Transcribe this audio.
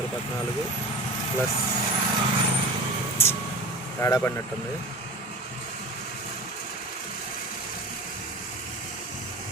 14 plus తేడా పడినట్టుంది.